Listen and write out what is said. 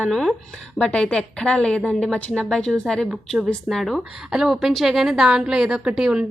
But అయితే ఎక్కడా లేదండి. మా చిన్న అబ్బాయి చూసారు, బుక్ చూపిస్తున్నాడు. అలా ఓపెన్ చేయగానే దాంట్లో ఏదో ఒకటి.